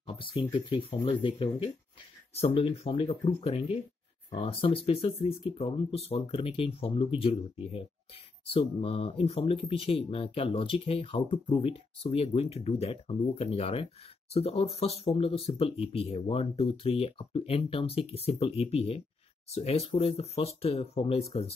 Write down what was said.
आप स्क्रीन पे three formulas देख रहे होंगे। सब लोग इन फॉर्मूले का प्रूफ करेंगे। Some special series की प्रॉब्लम को सॉल्व करने के इन फॉर्मूलों की जरूरत होती है। सो इन फॉर्मूले के पीछे क्या लॉजिक है, how to prove it, so we are going to do that. हम लोग वो करने जा रहे हैं। सो the और फर्स्ट फॉर्मूला तो सिंपल एपी है, 1 2 3 up to n terms एक सिंपल एपी है। So as far as the first formula is concern.